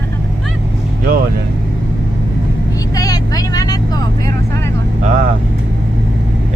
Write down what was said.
જો જણે. ઈ તો એ ભણવાના જ કહો ફેરો સડે ગો. હા.